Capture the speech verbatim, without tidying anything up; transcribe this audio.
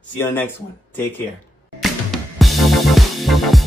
See you on the next one. Take care.